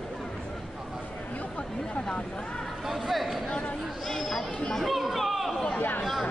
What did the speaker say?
Yuko Dallo.